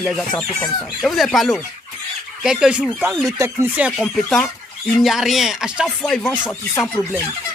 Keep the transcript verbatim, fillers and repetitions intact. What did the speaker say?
Les attraper comme ça. Je vous ai parlé. Quelques jours, quand le technicien est compétent, il n'y a rien. À chaque fois, ils vont sortir sans problème.